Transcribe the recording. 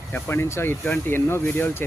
ఎప్పటి నుంచో ఇటువంటి ఎన్నో వీడియోలు.